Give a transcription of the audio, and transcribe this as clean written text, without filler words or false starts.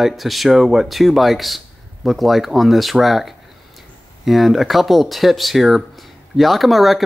To show what two bikes look like on this rack. And a couple tips here. Yakima